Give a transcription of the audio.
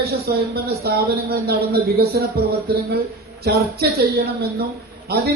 സ്വയംഭരണ സ്ഥാപനങ്ങളിൽ നടന്ന വികസന പ്രവർത്തനങ്ങൾ ചർച്ച ചെയ്യണമെന്നും അതിന്.